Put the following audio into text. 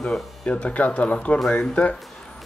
È attaccato alla corrente.